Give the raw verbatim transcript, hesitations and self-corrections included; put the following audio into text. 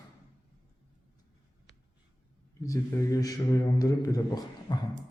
Bir dəqiqə işığı yandırıb belə baxın. Aha.